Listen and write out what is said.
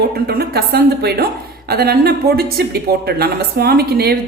போட்டுட்டோம்னா கசந்து போயிடும். அதை நல்லா பொடிச்சு இப்படி போட்டுடலாம். நம்ம சுவாமிக்கு.